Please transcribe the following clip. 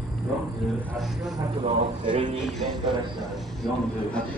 48分発のベルニイベント列車です。48。